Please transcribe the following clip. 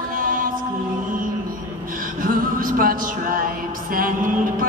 Last gleaming, whose broad stripes and